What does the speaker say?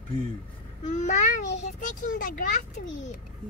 Big. Mommy, he's taking the grass weed.